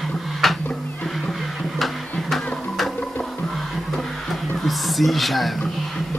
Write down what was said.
Precision.